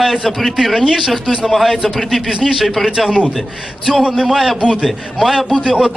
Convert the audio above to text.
Намагається прийти раніше, хтось намагається прийти пізніше і перетягнути. Цього не має бути. Має бути одна.